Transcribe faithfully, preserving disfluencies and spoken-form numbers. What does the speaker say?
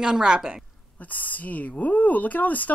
Unwrapping. Let's see. Ooh, look at all this stuff.